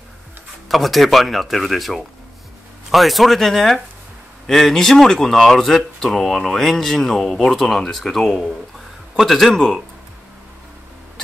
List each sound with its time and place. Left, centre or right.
0.7 s a man's voice: centre